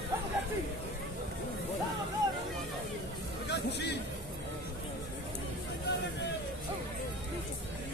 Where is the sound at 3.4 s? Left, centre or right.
Left.